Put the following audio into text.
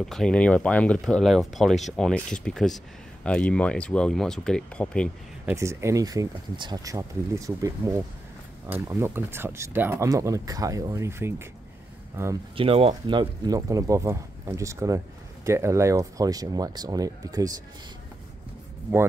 Clean anyway, but I am going to put a layer of polish on it just because you might as well get it popping. And if there's anything I can touch up a little bit more, I'm not going to touch that. I'm not going to cut it or anything. Do you know what? Nope, not going to bother. I'm just going to get a layer of polish and wax on it because why